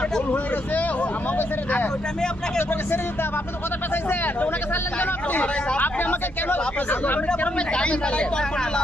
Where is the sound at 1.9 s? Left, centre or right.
Centre.